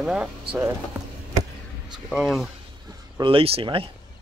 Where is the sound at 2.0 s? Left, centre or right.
Centre.